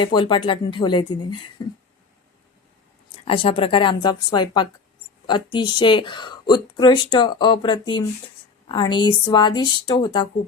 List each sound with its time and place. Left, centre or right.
0.0 s a woman's voice: left
3.2 s a woman's voice: left